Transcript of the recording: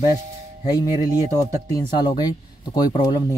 Best है ही मेरे लिए, तो अब तक 3 साल हो गए तो कोई प्रॉब्लम नहीं।